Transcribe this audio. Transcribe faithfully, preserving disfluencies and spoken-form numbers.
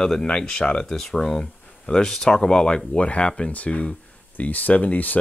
Another night shot at this room. Let's just talk about like what happened to the seventy-seven.